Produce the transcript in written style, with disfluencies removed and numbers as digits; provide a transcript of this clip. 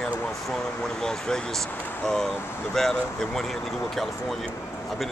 Where I'm from, one in Las Vegas, Nevada, and one here in Inglewood, California. I've been